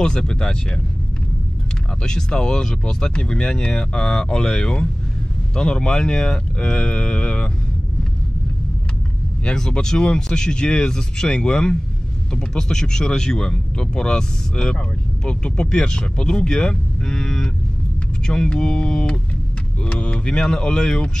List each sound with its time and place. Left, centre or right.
0.0 s speech: centre
2.0 s speech: centre
9.4 s speech: left